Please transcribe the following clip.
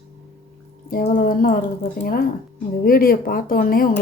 எவ்வளோ வெண்ணெய் வருது பார்த்தீங்களா? இந்த வீடியோ பார்த்தோன்னே உங்களுக்கு.